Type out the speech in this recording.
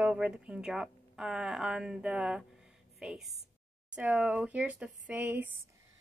Over the paint job on the face. So here's the face.